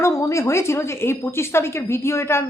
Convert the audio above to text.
মনে হয়েছিল যে এই 25 তারিখের ভিডিও এটা।